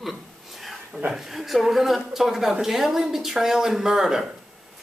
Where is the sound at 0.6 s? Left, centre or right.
Centre.